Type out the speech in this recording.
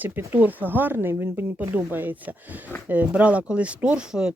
Торф гарний, він мені подобається. Брала колись торф.